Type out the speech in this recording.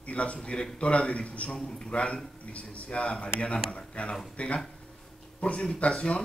Y la subdirectora de Difusión Cultural, licenciada Mariana Malacara Ortega, por su invitación.